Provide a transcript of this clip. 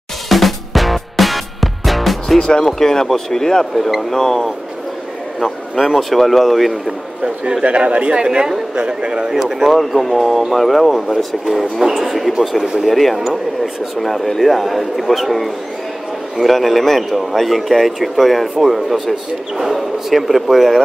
Sí, sabemos que hay una posibilidad, pero no hemos evaluado bien el tema. ¿Te agradaría tenerlo? ¿Te agradaría tenerlo? Un jugador como Omar Bravo me parece que muchos equipos se le pelearían, ¿no? Esa es una realidad. El tipo es un gran elemento, alguien que ha hecho historia en el fútbol, entonces siempre puede agradar.